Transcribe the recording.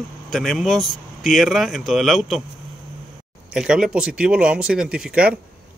Tenemos tierra en todo el auto. El cable positivo lo vamos a identificar.